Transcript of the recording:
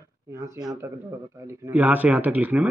यहाँ से यहाँ तक दर्द होता है लिखने में। यहाँ से यहाँ तक लिखने में।